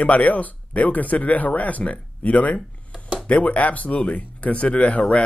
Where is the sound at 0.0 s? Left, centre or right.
Left.